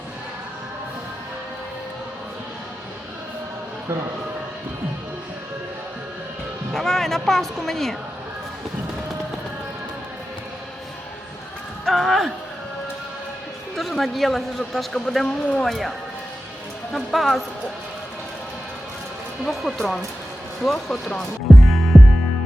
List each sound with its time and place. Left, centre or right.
6.7 s speech: centre
11.9 s a man's voice: centre
13.7 s a man's voice: centre
16.9 s a man's voice: centre
19.5 s a man's voice: centre
21.5 s music: centre